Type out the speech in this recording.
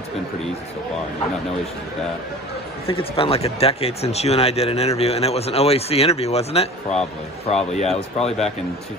It's been pretty easy so far. I mean, no issues with that. I think it's been like a decade since you and I did an interview, and it was an OAC interview, wasn't it? Probably, yeah. It was probably back in